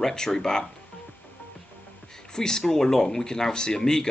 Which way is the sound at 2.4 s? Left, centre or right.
Centre.